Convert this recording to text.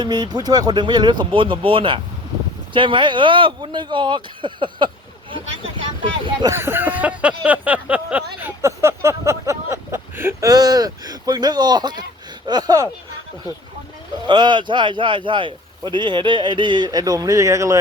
มีผู้ช่วยคนหนึ่งไม่ใช่หรือสมบูรณ์สมบูรณ์อ่ะ ใช่ไหมเออผมนึกออก วันนั้นก็จำได้แต่ก็ซื้อไอ้3 โล 100แหละจะเอาโลเดียวอะ เออเพิ่งนึกออก เออ ที่มากับพี่คนนึง เออใช่ใช่ใช่วันนี้เห็นไอ้นี่ไอ้หนุ่มนี่ไงก็เลย